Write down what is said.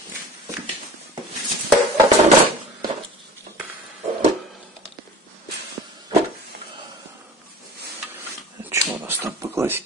Что у нас там по классике?